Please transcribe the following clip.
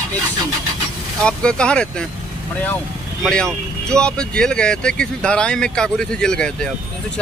आप कहाँ रहते हैं? मड़ियाओं। मड़ियाओं। जो आप जेल गए थे, किस धाराएं में काकोरी से जेल गए थे आप?